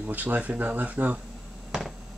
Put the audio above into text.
Much life in that left now.